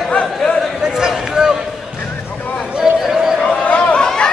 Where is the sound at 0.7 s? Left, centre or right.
Centre.